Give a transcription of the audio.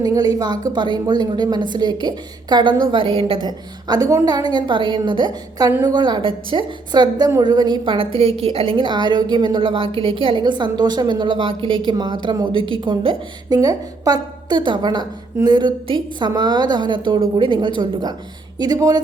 നിങ്ങൾ ഈ വാക്ക് പറയുമ്പോൾ നിങ്ങളുടെ മനസ്സിലേക്ക് കടന്നു വരേണ്ടത്. അതുകൊണ്ടാണ് ഞാൻ പറയുന്നത്, കണ്ണുകൾ അടച്ച് ശ്രദ്ധ മുഴുവൻ ഈ പണത്തിലേക്ക് അല്ലെങ്കിൽ ആരോഗ്യം എന്നുള്ള വാക്കിലേക്ക് അല്ലെങ്കിൽ സന്തോഷം എന്നുള്ള വാക്കിലേക്ക് മാത്രം ഒതുക്കിക്കൊണ്ട് നിങ്ങൾ 10 തവണ നിർത്തി സമാധാനത്തോടു കൂടി നിങ്ങൾ ചൊല്ലുക. ഇതുപോലെ.